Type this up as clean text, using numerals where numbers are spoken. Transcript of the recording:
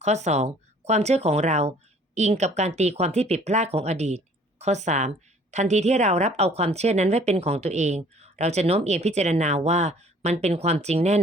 ข้อ 2 ความเชื่อของเราอิงกับการตีความที่ผิดพลาดของอดีต ข้อ 3 ทันทีที่เรารับเอาความเชื่อนั้นไว้เป็นของตัวเอง เราจะโน้มเอียงพิจารณาว่ามันเป็นความจริงแน่